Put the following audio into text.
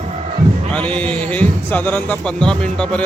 आणि हे साधारणतः 15 मिनिटापर्यंत.